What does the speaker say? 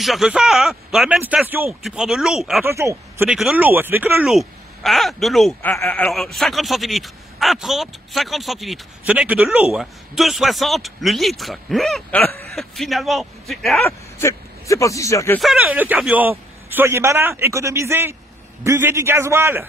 Cher que ça, hein. Dans la même station, tu prends de l'eau. Alors attention, ce n'est que de l'eau, hein, ce n'est que de l'eau. Hein, de l'eau. Alors, 50 centilitres. 1,30, 50 centilitres. Ce n'est que de l'eau, hein. 2,60 le litre. Alors, finalement, c'est pas si cher que ça, le carburant. Soyez malins, économisez, buvez du gasoil.